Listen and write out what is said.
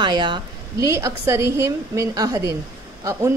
आया, ली अक्सरिहिम मिन अहदिन, उन।